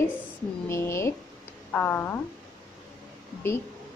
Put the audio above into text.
This made a big